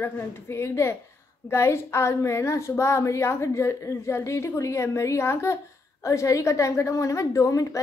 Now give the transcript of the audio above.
रखने तौफीक दे। गाइस, आज मैं ना सुबह मेरी आंख जल्दी ही खुली है। मेरी आंख सहरी का टाइम खत्म होने में 2 मिनट।